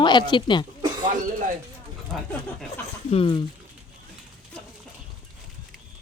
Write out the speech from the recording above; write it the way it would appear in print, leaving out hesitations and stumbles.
แอดชิดเนี่ย ควันหรืออะไร อืม